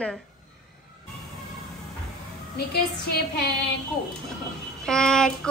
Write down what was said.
નિકેશ છે ફેંકુ. ફેંકુ.